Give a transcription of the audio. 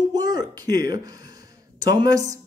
Work here. Thomas.